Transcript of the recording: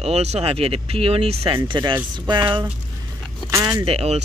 Also have here the peony scented as well, and they also